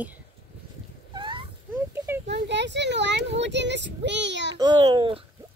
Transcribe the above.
Mom, there's an I'm holding this wheel. Oh.